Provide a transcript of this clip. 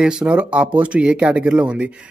చేస్తున్నారు, ఆ పోస్ట్ ఏ కేటగిరీలో ఉంది.